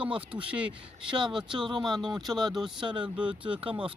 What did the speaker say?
Come off touché شافت رومانو. Come off.